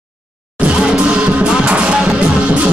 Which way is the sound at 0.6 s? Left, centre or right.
Centre.